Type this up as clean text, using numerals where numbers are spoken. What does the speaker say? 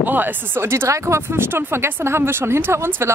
Boah, es ist so. Und die 3,5 Stunden von gestern haben wir schon hinter uns. Wir